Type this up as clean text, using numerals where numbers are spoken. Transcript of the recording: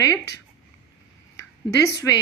This way.